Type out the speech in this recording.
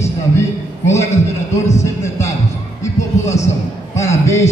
Davi, colegas vereadores, secretários e população. Parabéns.